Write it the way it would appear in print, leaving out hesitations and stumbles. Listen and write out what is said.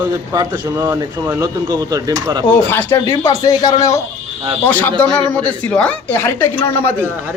পারতে সময় অনেক সময় নতুন কবুতর ডিম পাড়া। ও ফার্স্ট টাইম ডিম পারছে, এই কারণে অসাবধানের মধ্যে ছিল। হ্যাঁ, এই হাড়িটা কি নর না মাদি?